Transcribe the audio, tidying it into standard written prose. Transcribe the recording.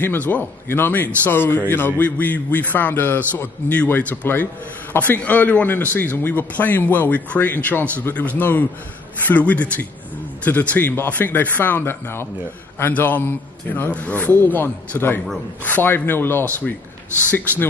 Him as well, you know what I mean? So, you know, we found a sort of new way to play. I think earlier on in the season, we were playing well, we were creating chances, but there was no fluidity to the team. But I think they found that now. Yeah. And, you know, 4-1 today, 5-0 last week, 6-0.